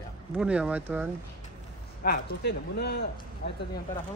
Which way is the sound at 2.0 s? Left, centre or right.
Left.